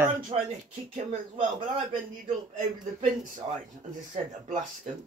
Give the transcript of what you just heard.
I'm trying to kick him as well, but I've ended up over the fence side. As I said, I blast him.